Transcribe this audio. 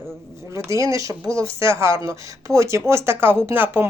людини, щоб було все гарно. Потім ось така губна помада.